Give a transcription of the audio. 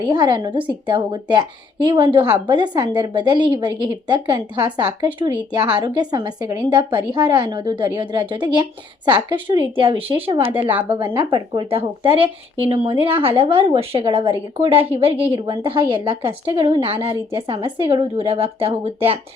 ಪರಿಹಾರ ಅನ್ನೋದು ಸಿಗ್ತಾ ಹೋಗುತ್ತೆ. ಈ ಒಂದು ಹಬ್ಬದ ಸಂದರ್ಭದಲ್ಲಿ ಇವರಿಗೆ ಇರ್ತಕ್ಕಂತಹ ಸಾಕಷ್ಟು ರೀತಿಯ ಆರೋಗ್ಯ ಸಮಸ್ಯೆಗಳಿಂದ ಪರಿಹಾರ ಅನ್ನೋದು ದೊರೆಯೋದ್ರ ಜೊತೆಗೆ ಸಾಕಷ್ಟು ರೀತಿಯ ವಿಶೇಷವಾದ ಲಾಭವನ್ನು ಪಡ್ಕೊಳ್ತಾ ಹೋಗ್ತಾರೆ. ಇನ್ನು ಮುಂದಿನ ಹಲವಾರು ವರ್ಷಗಳವರೆಗೆ ಕೂಡ ಇವರಿಗೆ ಇರುವಂತಹ ಎಲ್ಲ ಕಷ್ಟಗಳು, ನಾನಾ ರೀತಿಯ ಸಮಸ್ಯೆಗಳು ದೂರವಾಗ್ತಾ ಹೋಗುತ್ತೆ.